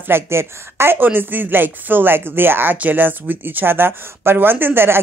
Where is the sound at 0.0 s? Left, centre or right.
Right.